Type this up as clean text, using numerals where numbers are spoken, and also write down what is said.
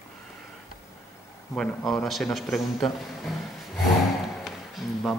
Bueno, ahora se nos pregunta, vamos.